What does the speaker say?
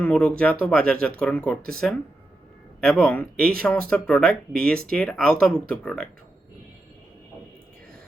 মোড়কজাত ও বাজারজাতকরণ করতেছেন এবং এই সমস্ত প্রোডাক্ট বিএসটিআই এর আওতাভুক্ত প্রোডাক্ট।